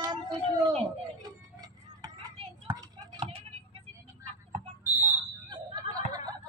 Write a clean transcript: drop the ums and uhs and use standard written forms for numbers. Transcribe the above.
6-7.